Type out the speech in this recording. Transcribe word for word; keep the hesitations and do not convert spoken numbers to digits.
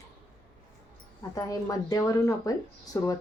आता हे मध्यावरून आपण सुरुवात.